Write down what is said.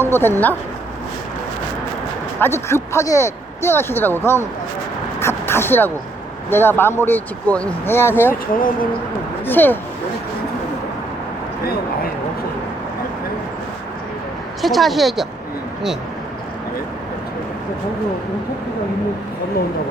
정도 됐나? 아주 급하게 뛰어가시더라고. 그럼 가시라고. 내가 마무리 짓고 안녕하세요. 전화 한번 해보고. 아예 없어요. 세차하셔야죠. 예. 거기서 커피가 있는 건너온다고.